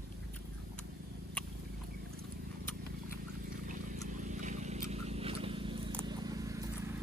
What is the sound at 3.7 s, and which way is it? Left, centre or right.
Vehicle, right.